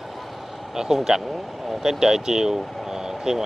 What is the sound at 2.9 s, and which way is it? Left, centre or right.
Vehicle, centre.